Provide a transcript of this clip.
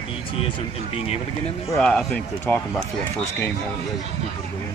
The ETA is in being able to get in there? Well, I think they're talking about for that first game having it ready for people to go in.